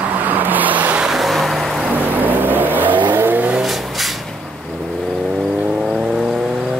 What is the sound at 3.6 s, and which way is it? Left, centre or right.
Vehicle, centre.